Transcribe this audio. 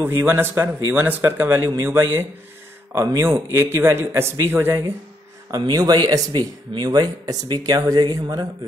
V1 square, V1 square का value mu by ए और mu ए की value S B हो जाएगी और mu by S B, mu by S B क्या हो जाएगी हमारा?